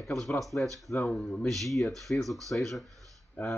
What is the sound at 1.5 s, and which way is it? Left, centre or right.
Speech, centre.